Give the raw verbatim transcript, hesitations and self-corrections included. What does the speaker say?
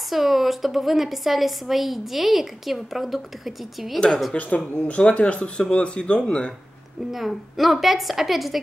Чтобы вы написали свои идеи, какие вы продукты хотите видеть. Да, только что желательно, чтобы все было съедобное. Да. Но опять, опять же таки,